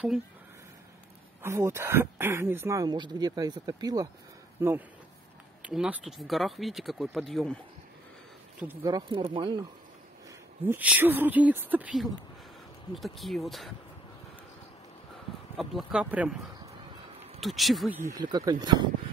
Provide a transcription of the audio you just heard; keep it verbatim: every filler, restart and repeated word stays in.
Шум. Вот, не знаю, может, где-то и затопило, но у нас тут в горах, видите, какой подъем. Тут в горах нормально. Ничего вроде не затопило. Ну, такие вот облака прям тучевые, или как они там.